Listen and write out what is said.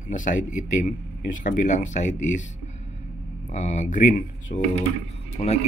Na side itim, yung sa kabilang side is green. So kung